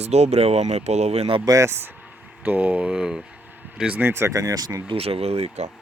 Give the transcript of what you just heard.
З добривами, половина без, то різниця, звісно, дуже велика.